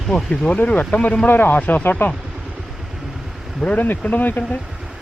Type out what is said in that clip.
ഓ, ഇതുപോലെ ഒരു വെട്ടം വരുമ്പോഴൊരു ആശ്വാസം കേട്ടോ. ഇവിടെ എവിടെ നിൽക്കണ്ടെന്ന് നോക്കണ്ടേ.